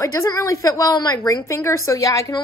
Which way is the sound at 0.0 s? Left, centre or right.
Centre.